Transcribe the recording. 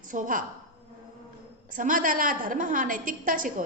स्वभाव. समाजाला धर्म हा नैतिकता शिकवतो.